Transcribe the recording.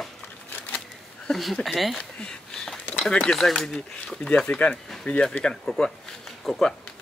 Eh? Perché sai, vidi africana, vidi africana, cocoa, cocoa.